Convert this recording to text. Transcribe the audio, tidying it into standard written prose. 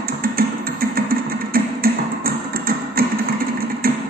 (no speech)